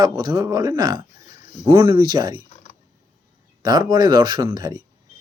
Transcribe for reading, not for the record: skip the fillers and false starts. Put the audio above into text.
প্রথমে বলে না গুণ বিচারী, তারপরে দর্শনধারী।